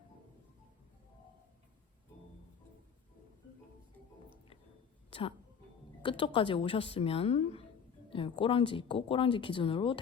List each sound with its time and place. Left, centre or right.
5.1 s a woman's voice: centre